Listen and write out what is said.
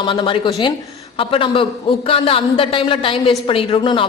அந்த மாதிரி கொஷின். அப்ப நம்ம உட்கார்ந்து அந்த டைம்ல டைம் வேஸ்ட் பண்ணிட்டு இருக்கணும்னு.